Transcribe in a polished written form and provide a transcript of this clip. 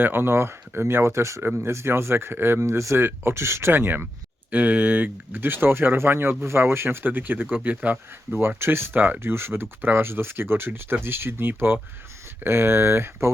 Ono miało też związek z oczyszczeniem, gdyż to ofiarowanie odbywało się wtedy, kiedy kobieta była czysta już według prawa żydowskiego, czyli 40 dni po